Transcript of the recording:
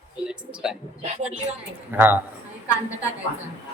Let's try. भरली वांगी. हा. आणि कांदा टाकायचा.